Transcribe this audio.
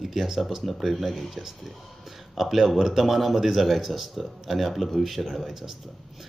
इतिहासापासून प्रेरणा घ्यायची असते. आपल्या वर्तमानामध्ये जगायचं असतं आणि आपलं भविष्य घडवायचं असतं.